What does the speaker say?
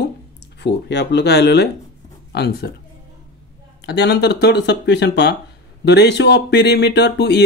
4. हे आपलं काय आलेलं आहे आन्सर. आता यानंतर थर्ड सब क्वेश्चन पहा. The ratio of perimeter to.